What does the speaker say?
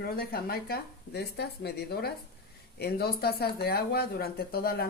Flor de Jamaica, de estas medidoras, en 2 tazas de agua durante toda la